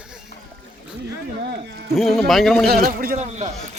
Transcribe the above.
மீன் இன்னும் பயங்கரமாக நிற்குது.